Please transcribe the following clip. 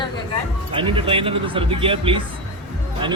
അനുവിന്റെ ട്രെയിനർ ഇത് ശ്രദ്ധിക്കുക പ്ലീസ്. അനു.